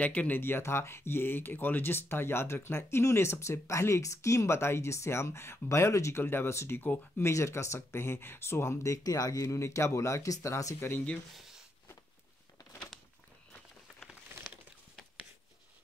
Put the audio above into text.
Decker ने दिया था। ये एक इकोलॉजिस्ट था, याद रखना। इन्होंने सबसे पहले एक स्कीम बताई जिससे हम बायोलॉजिकल डाइवर्सिटी को मेजर कर सकते हैं। सो हम देखते हैं आगे इन्होंने क्या बोला, किस तरह से करेंगे।